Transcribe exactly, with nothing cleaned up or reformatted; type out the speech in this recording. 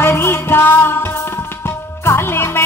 फरीदा काले।